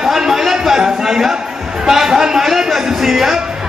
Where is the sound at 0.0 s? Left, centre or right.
Centre.